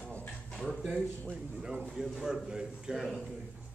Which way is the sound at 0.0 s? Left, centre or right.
Left.